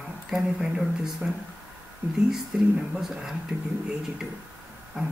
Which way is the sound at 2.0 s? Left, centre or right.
Right.